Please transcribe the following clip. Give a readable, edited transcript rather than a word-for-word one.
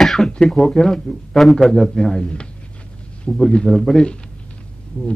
Thick होके ना turn कर जाते हैं आईलिड्स ऊपर की तरफ, बड़े।